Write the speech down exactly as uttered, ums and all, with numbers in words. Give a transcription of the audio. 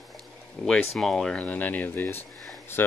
Way smaller than any of these. So.